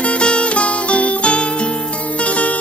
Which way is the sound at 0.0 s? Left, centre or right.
Left.